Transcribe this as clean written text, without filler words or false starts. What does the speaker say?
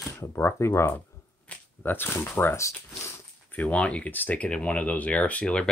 Broccoli rabe. That's compressed. If you want, you could stick it in one of those air sealer